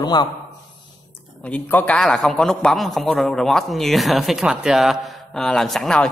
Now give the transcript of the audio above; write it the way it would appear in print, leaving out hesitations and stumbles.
Đúng không? Có cái là không có nút bấm, không có remote như mấy cái mạch làm sẵn thôi.